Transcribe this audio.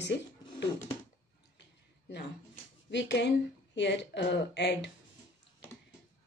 This is 2. Now we can here add.